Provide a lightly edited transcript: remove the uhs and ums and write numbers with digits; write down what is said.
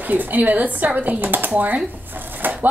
Cute. Anyway, let's start with the unicorn.